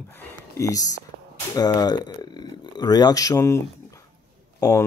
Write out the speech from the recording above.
His reaction on.